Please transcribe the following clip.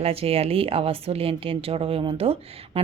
ఎలా చేయాలి, ఆ వస్తువులు ఏంటి అని చూడబోయే ముందు.